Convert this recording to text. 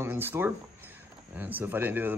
In store. And so if I didn't do